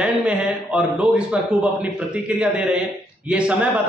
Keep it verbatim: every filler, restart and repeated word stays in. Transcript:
में है और लोग इस पर खूब अपनी प्रतिक्रिया दे रहे हैं। ये समय बता।